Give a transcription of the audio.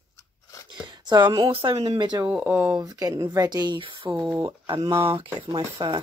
So I'm also in the middle of getting ready for a market for my first